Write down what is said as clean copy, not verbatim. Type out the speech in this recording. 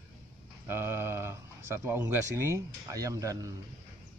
Satwa unggas ini, ayam dan